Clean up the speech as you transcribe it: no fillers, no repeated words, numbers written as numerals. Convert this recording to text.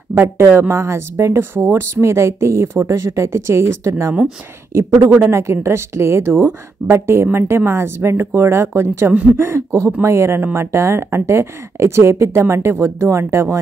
But మా husband force మీద అయితే ఈ ఫోటోషూట్ అయితే చేయిస్తున్నాము. ఇప్పుడు కూడా నాకు ఇంట్రెస్ట్ లేదు, బట్ ఏమంటే మా హస్బెండ్ కూడా కొంచెం కోపమయ్యారనమాట. అంటే చేపిద్దామంటే వద్దు అంటావు.